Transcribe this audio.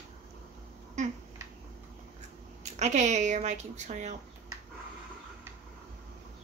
I can't hear you. Your mic keeps cutting out.